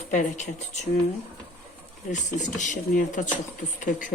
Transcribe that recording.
Bərəkət üçün. Bilirsiniz ki, şirniyyata çox duz tökülür.